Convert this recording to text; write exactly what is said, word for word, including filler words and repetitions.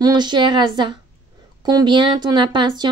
Mon cher Aza, combien ton impatience.